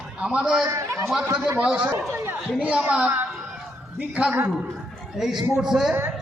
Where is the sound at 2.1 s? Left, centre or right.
Right.